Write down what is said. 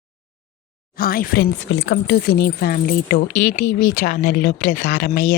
Hi friends, welcome to Cine Family 2. ETV ఛానల్లో ప్రసారమయ్యే.